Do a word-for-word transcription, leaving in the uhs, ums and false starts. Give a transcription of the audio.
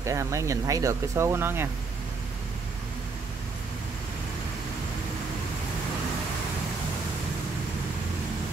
Để mới nhìn thấy được cái số của nó nha.